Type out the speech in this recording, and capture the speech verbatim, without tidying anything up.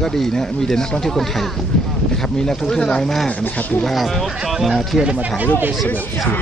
ก็ดีนะมีแต่นักท่องเที่ยวคนไทย นะครับมีนักท่องเที่ยวน้อยมากนะครับถือว่ามาเที่ยวและมาถ่ายรูปได้สะดวกสะดวก